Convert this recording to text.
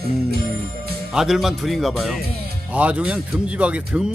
아들만 둘인가 봐요. 아주 그냥 듬직하게.